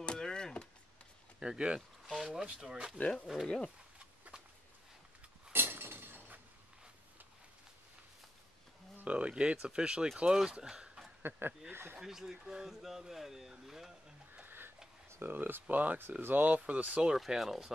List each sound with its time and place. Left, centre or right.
0.0 s a sound: centre
1.4 s speech: centre
2.0 s a sound: centre
2.5 s speech: centre
3.0 s speech: left
5.5 s clink: right
8.9 s a sound: right
9.3 s speech: centre
11.2 s speech: right
12.0 s speech: centre
14.4 s a sound: right
15.3 s speech: right
16.6 s speech: right
17.3 s speech: centre